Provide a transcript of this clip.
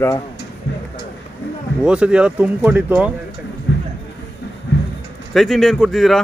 ಹೋಸತಿ ಎಲ್ಲ ತುಂಬಿಕೊಂಡಿತ್ತು. ಕೈ ತಿಂಡಿ ಏನು ಕೊಡ್ತಿದ್ದೀರಾ?